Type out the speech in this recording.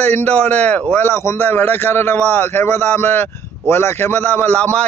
ඉන්න ඕනේ. ඔයාලා හොඳ වැඩ කරනවා හැමදාම. ඔයාලා හැමදාම ළමයි.